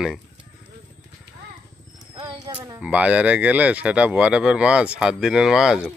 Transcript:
নেই। বাজারে গেলে সেটা বরফের মাছ, 7 দিনের মাছ।